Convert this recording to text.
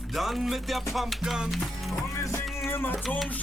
Dann mit der Pumpgun. Und wir singen im Atom.